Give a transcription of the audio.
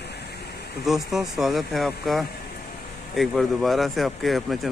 तो दोस्तों स्वागत है आपका एक बार दोबारा से आपके अपने चैनल।